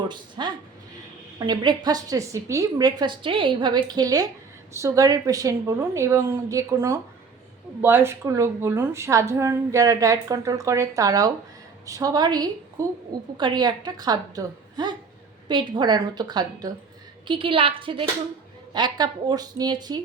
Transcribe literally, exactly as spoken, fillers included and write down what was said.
Oats, হ্যাঁ, মানে breakfast recipe. ব্রেকফাস্টে এইভাবে খেলে সুগারের পেশেন্ট বলুন এবং যে কোনো বয়স্ক লোক বলুন, সাধারণ যারা ডায়েট কন্ট্রোল করে তারাও, সবারই খুব উপকারী একটা খাদ্য, হ্যাঁ, পেট ভরার মতো খাদ্য। কী কী লাগছে দেখুন, এক কাপ ওটস নিয়েছি।